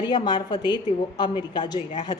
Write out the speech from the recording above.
દરિયા મારફતે તેઓ અમેરિકા જઈ રહ્યા હતા.